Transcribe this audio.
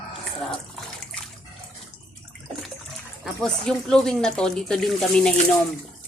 Sarap. Tapos yung flowing na to, dito din kami nainom.